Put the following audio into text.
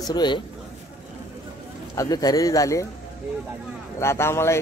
सुरू आहे. आपली खरेदी झाली, तर आता आम्हाला.